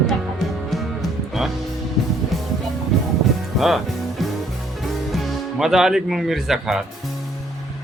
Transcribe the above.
हा हा, मजा आली का मग मिरच्या खात?